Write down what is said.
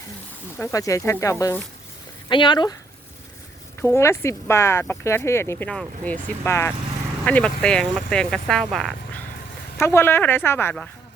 มันก็เสียชัดเจ้าเบิง อันยอดู ถุงละ10 บาทบักเขือเทศนี่พี่น้องนี่10 บาท อันนี้บักแตงบักแตงก็20 บาท ผักบัวเลยเท่าไร20 บาทบ่